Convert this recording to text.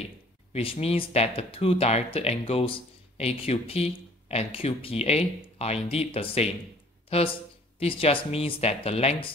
Which means that the two directed angles AQP and QPA are indeed the same. Thus, this just means that the lengths